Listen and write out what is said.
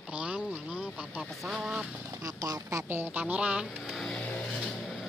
Bateraian, magnet, ada pesawat, ada bubble kamera.